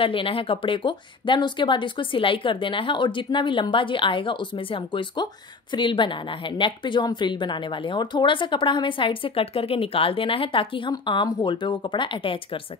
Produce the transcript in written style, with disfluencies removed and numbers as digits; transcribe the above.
कर लेना है कपड़े को। Then उसके बाद इसको सिलाई कर देना है और जितना भी लंबा जो आएगा उसमें से हमको इसको फ्रिल बनाना है, नेक पे जो हम फ्रिल बनाने वाले हैं। और थोड़ा सा कपड़ा हमें साइड से कट करके निकाल देना है ताकि हम आर्म होल पे वो कपड़ा अटैच कर सकें।